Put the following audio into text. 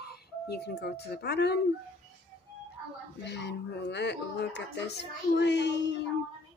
You can go to the bottom and look at this flame.